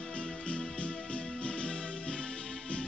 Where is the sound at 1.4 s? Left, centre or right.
Left.